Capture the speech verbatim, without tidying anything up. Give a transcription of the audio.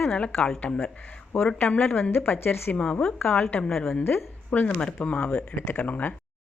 அதனால் கால் டம்ளர். ஒரு டம்ளர் வந்து பச்சரிசி மாவு, கால் டம்ளர் வந்து உளுந்தம் பருப்பு மாவு எடுத்துக்கணுங்க.